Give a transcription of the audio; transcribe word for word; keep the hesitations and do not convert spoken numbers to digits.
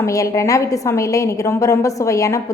சமையல் ரெனா வீட்டு சமையலில் இன்றைக்கி ரொம்ப ரொம்ப சுவையான.